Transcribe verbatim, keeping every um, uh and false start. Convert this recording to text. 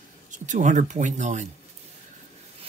So two hundred point nine.